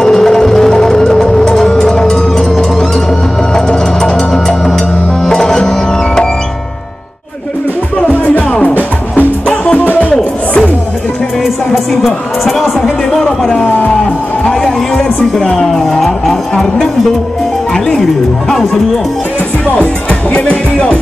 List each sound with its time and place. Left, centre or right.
0.0 s music: centre
9.8 s music: left
11.4 s music: centre
14.4 s music: centre
20.3 s music: left